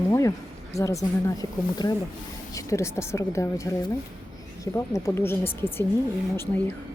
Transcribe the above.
Зараз вони нафіг кому треба. 449 гривень. Хіба вони по дуже низькій ціні і можна їх.